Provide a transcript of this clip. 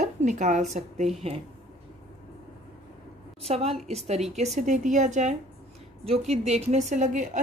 निकाल सकते हैं। सवाल इस तरीके से दे दिया जाए जो कि देखने से लगे।